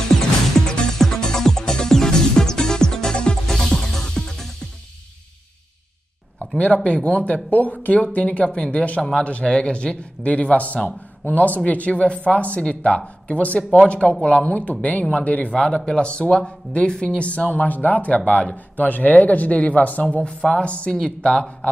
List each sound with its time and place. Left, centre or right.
0.1 s music: centre
6.6 s speech: left
18.9 s speech: left
20.2 s speech: left